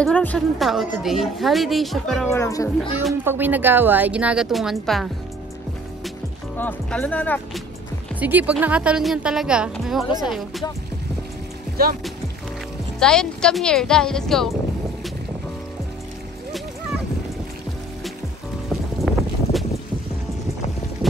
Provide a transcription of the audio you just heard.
Wala masyadong tao today. Holiday siya pero wala masyadong tao. Yung pag may nag-away, ginagatungan pa. Oh, talo na anak. Sige, pag nakatalon yan talaga. Ewan ko sa'yo. Jump. Jump. Zion, come here. Dahil, let's go.